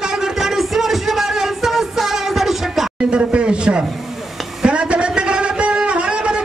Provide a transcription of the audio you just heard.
करते आणि सीमारेषेच्या बाहेर 6 धावांसाठी षटकार. रुपेश खेळाचा प्रयत्न केला जातो. हवेमध्ये.